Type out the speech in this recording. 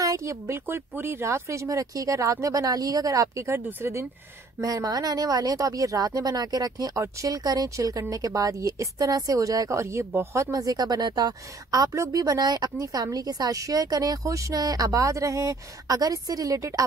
ये बिल्कुल पूरी रात फ्रिज में रखिएगा, रात में बना लीजिएगा। अगर आपके घर दूसरे दिन मेहमान आने वाले हैं तो आप ये रात में बना के रखें और चिल करें। चिल करने के बाद ये इस तरह से हो जाएगा और ये बहुत मज़े का बना था। आप लोग भी बनाएं, अपनी फैमिली के साथ शेयर करें, खुश रहें, आबाद रहें। अगर इससे रिलेटेड।